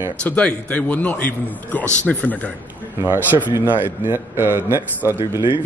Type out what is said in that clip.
Today, they were not even got a sniff in the game. Right, Sheffield United next, I do believe.